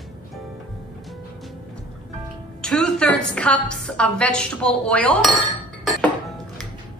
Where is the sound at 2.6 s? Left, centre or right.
Centre.